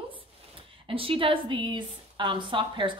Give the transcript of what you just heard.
And she does these sock pairs.